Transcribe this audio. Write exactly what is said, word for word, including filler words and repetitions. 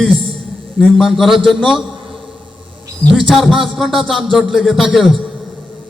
নির্মাণ করার জন্য দুই চার পাঁচ ঘন্টা যানজট লেগে থাকে।